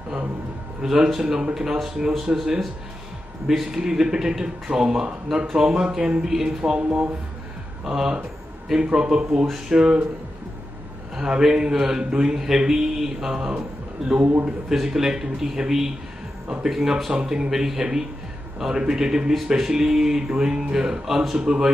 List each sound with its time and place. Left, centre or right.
0.8 s speech: centre
3.4 s speech: centre
7.8 s speech: centre
11.1 s a man's voice: centre